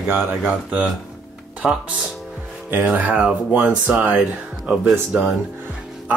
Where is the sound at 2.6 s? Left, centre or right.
Right.